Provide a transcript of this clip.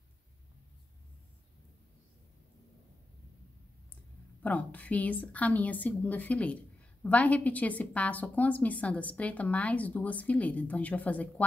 Pronto, fiz a minha segunda fileira. Vai repetir esse passo com as miçangas pretas mais duas fileiras. Então, a gente vai fazer